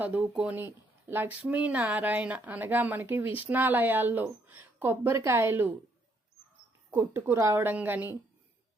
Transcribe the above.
చదువుకొని లక్ష్మీనారాయణ అనగా మనకి విష్ణాలయాల్లో కొబ్బరికాయలు కొట్టుకురావడం కానీ.